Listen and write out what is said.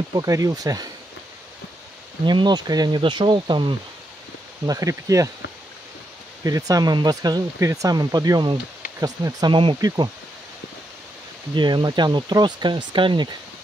Покорился. Немножко я не дошел там на хребте перед самым подъемом к самому пику, где натянут трос, скальник.